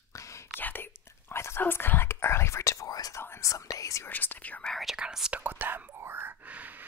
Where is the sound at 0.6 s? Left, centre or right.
Left.